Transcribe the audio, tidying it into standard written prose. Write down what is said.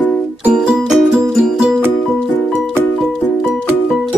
(no speech)